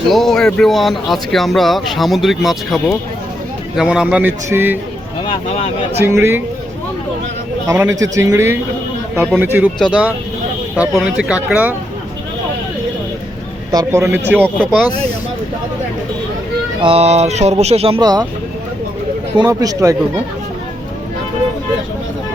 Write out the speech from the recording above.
Hello everyone, আজকে আমরা সামুদ্রিক মাছ খাবো। যেমন আমরা নিচ্ছি চিংড়ি, তারপর নিচ্ছি রূপচাঁদা, তারপর নিচ্ছি কাঁকড়া, তারপরে নিচ্ছি অক্টোপাস, আর সর্বশেষ আমরা tuna fish try করব।